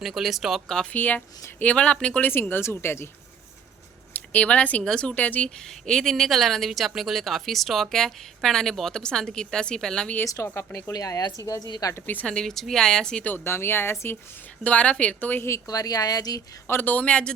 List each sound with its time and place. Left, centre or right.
0.0 s speech: centre
0.9 s a woman's voice: left
2.2 s speech: left
4.1 s speech: left
5.6 s speech: centre
10.2 s speech: left
11.9 s speech: left
12.2 s a woman's voice: centre
13.2 s speech: left
14.6 s speech: centre
15.6 s speech: left
16.6 s speech: left; by 17.3 s centre